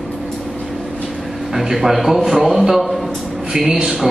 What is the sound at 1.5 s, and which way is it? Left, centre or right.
A man's voice, centre.